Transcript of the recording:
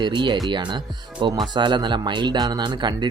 ചെറിയ അരിയാണ്. അപ്പോൾ മസാല നല്ല മൈൽഡാണെന്നാണ് കണ്ടിട്ട്.